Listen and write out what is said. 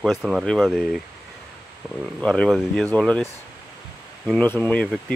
Cuestan arriba de $10 y no son muy efectivos.